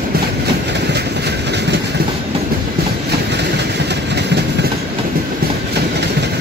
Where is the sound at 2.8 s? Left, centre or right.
Right.